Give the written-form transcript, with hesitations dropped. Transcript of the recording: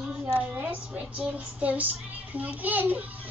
Here, switching to pooping.